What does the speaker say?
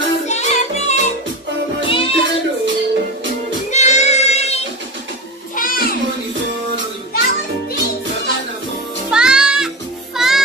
7, 8, 9, 10. That was decent. 5, 5.